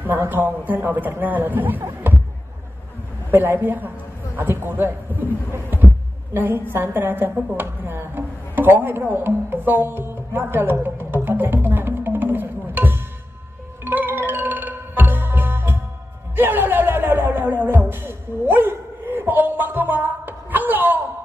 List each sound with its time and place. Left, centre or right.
0.2 s a man's voice: right
3.3 s a man's voice: right
11.2 s music: right
16.3 s a sound: right